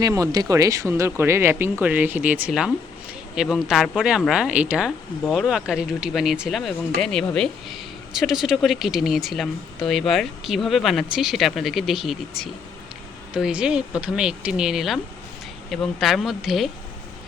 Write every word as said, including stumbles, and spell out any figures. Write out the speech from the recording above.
এর মধ্যে করে সুন্দর করে র্যাপিং করে রেখে দিয়েছিলাম এবং তারপরে আমরা এটা বড় আকারে রুটি বানিয়েছিলাম এবং দেন এভাবে ছোট ছোট করে কেটে নিয়েছিলাম। তো এবার কিভাবে বানাচ্ছি সেটা আপনাদেরকে দেখিয়ে দিচ্ছি। তো এই যে প্রথমে একটি নিয়ে নিলাম এবং তার মধ্যে।